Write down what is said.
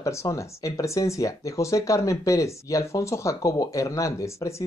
Personas, en presencia de José Carmen Pérez y Alfonso Jacobo Hernández, presidente.